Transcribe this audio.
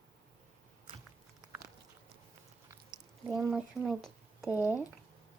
Benim hoşuma gitti.